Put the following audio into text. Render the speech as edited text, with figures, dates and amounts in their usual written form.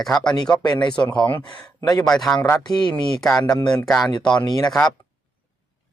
ครับอันนี้ก็เป็นในส่วนของนโยบายทางรัฐที่มีการดำเนินการอยู่ตอนนี้นะครับ